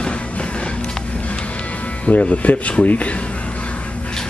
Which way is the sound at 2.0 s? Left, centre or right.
Left.